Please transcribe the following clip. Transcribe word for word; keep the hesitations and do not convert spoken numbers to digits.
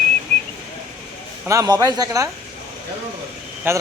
అన్నా, మొబైల్స్ ఎక్కడ?